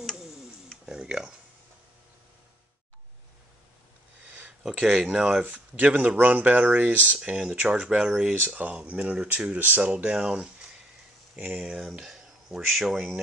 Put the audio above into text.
There we go. Okay, now I've given the run batteries and the charge batteries a minute or two to settle down, and we're showing